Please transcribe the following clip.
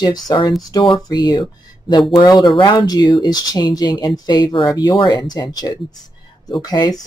Shifts are in store for you. The world around you is changing in favor of your intentions. Okay,